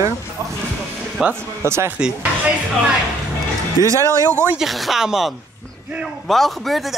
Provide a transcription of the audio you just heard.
Wat? Wat zegt hij? Jullie zijn al een heel rondje gegaan, man. Waarom gebeurt dit?